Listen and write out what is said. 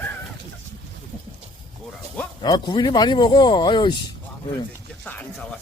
뭐라고? 야, 구민이 많이 먹어. 아유, 씨. 안 사왔어.